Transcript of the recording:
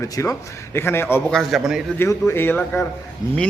ছিল। এখানে অবকাশ যাপনে, এটা যেহেতু এই এলাকার।